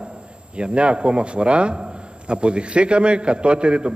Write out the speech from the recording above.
Για μια ακόμα φορά αποδειχθήκαμε κατώτεροι των